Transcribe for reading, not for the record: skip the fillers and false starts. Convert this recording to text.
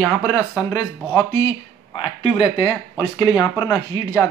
यहाँ पर ना सनरेज बहुत ही एक्टिव रहते हैं और इसके लिए यहाँ पर ना हीट ज़्यादा।